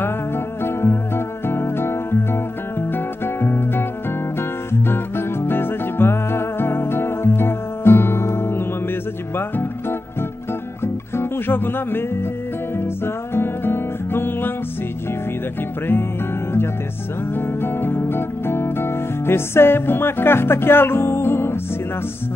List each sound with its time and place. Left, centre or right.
0.7 s music: left
10.8 s music: left
17.3 s music: left